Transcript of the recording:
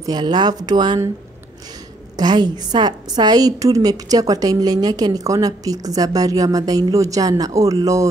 Their loved one. Guy, saa hii tu nimepitia kwa timeline yake nikaona pic za burial ya mother-in-law jana. Oh Lord.